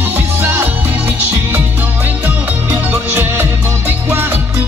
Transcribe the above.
Mi stavi vicino e non mi accorgevo di quanto.